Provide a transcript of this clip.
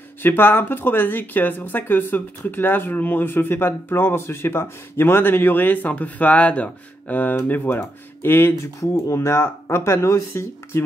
Je sais pas, un peu trop basique, c'est pour ça que ce truc-là, je fais pas de plan parce que je sais pas, il y a moyen d'améliorer, c'est un peu fade, mais voilà. Et du coup, on a un panneau aussi qui